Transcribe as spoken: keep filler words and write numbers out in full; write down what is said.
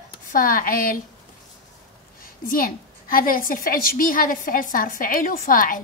فاعل. زين، هذا الفعل شبيه؟ هذا الفعل صار فعل وفاعل.